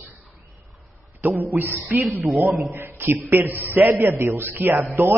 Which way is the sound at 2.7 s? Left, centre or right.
Right.